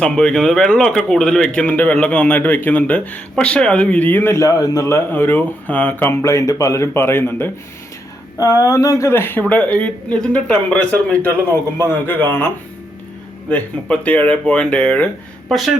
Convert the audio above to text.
സംഭവിക്കുന്നത്. വെള്ളമൊക്കെ കൂടുതൽ വെക്കുന്നുണ്ട്, വെള്ളമൊക്കെ നന്നായിട്ട് വെക്കുന്നുണ്ട്, പക്ഷേ അത് വിരിയുന്നില്ല എന്നുള്ള ഒരു കംപ്ലൈൻറ്റ് പലരും പറയുന്നുണ്ട്. നിങ്ങൾക്ക് ഇവിടെ ഇതിന്റെ ടെമ്പറേച്ചർ മീറ്ററിൽ നോക്കുമ്പോൾ നിങ്ങൾക്ക് കാണാം 37.7. പക്ഷേ.